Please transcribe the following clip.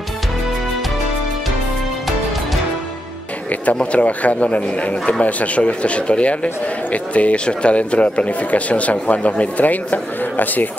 Estamos trabajando en el tema de desarrollos territoriales, eso está dentro de la planificación San Juan 2030, así es.